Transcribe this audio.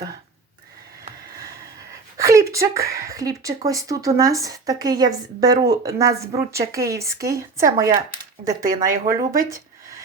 Хлібчик. Хлібчик ось тут у нас такий я беру на Збруччя київський. Це моя дитина його любить.